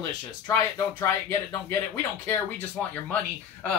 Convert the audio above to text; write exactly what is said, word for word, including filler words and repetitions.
Delicious. Try it, don't try it, get it, don't get it. We don't care. We just want your money. Uh,